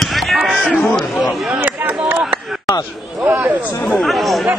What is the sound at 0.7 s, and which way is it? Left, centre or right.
Speech, centre.